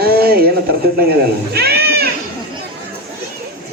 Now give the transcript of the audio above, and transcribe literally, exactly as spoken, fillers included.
ಏನೋ ತರ್ತಿದ್ದಂಗೆ ಅದಾನ.